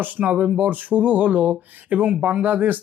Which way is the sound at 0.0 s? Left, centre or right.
Right.